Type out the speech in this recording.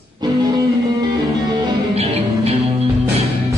(no speech)